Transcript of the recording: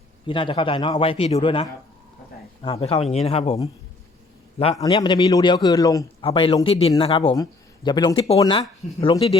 พี่น่าจะเข้าใจเนาะเอาไว้พี่ดูด้วยนะ ครับเข้าใจ ไปเข้าอย่างนี้นะครับผม แล้วอันเนี้ยมันจะมีรูเดียวคือลงเอาไปลงที่ดินนะครับผมอย่าไปลงที่ปูนนะลงที่ดิน